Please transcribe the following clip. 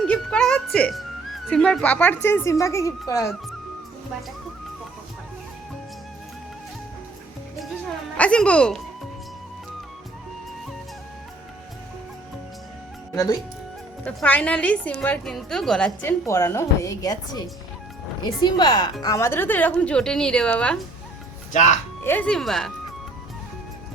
Gift করা হচ্ছে, সিম্বার পাপার চেন সিম্বাকে গিফট করা হচ্ছে। সিম্বাটা খুব পক করে। দেখি শোনো। সিম্বু। না তুই। তো ফাইনালি সিম্বার কিন্তু গলার চেন পরানো হয়ে গেছে। এ সিম্বা, আমাদেরও তো এরকম জোটে নি রে বাবা। যা। এ সিম্বা।